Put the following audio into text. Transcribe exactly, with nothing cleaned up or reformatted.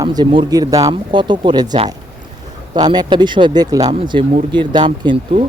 যে মুরগির দাম কত করে যায়। তো আমি একটা বিষয় দেখলাম যে মুরগির দাম কিন্তু।